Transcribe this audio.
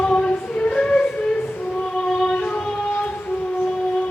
Si, re, si, sol, la, sol.